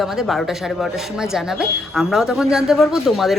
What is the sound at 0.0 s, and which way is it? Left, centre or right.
Speech, centre.